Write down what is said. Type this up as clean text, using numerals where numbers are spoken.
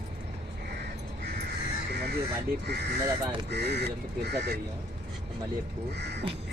இது வந்து மல்லிகைப்பூ சின்னதாக தான் இருக்குது. இது ரொம்ப பெருசாக தெரியும் இந்த மல்லிகைப்பூ.